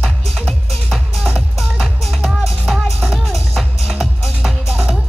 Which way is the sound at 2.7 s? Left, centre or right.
Centre.